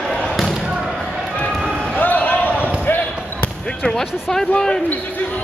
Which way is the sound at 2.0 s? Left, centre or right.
Left.